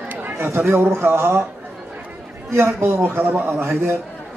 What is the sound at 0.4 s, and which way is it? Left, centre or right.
Speech, right.